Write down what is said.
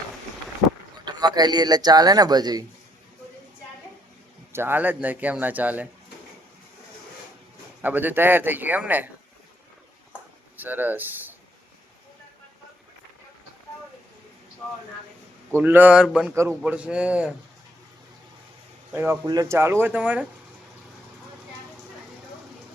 હોટલમાં ખાઈ લઈએ એટલે ચાલે ને બધું? ચાલે જ ને, કેમ ના ચાલે? આ બધું તૈયાર થઈ ગયું એમ ને? સરસ. કુલર બંધ કરવું પડશે. ભાઈ, આ કુલર ચાલુ હોય તમારે?